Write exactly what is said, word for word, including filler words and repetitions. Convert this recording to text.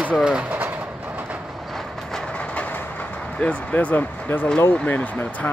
Are there's there's a there's a load management, a time.